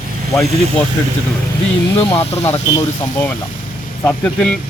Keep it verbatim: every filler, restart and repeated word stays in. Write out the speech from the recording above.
വൈദ്യുതി പോസ്റ്റിൽ ഇടിച്ചിട്ടുള്ളത്. ഇത് ഇന്ന് മാത്രം നടക്കുന്ന ഒരു സംഭവമല്ല. സത്യത്തിൽ.